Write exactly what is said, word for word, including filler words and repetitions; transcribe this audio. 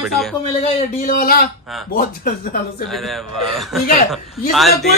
आपको मिलेगा ये डील वाला, हाँ। बहुत सालों से। अरे वाह, ठीक है, इसमें कोई।